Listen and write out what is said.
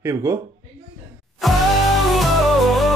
Here we go.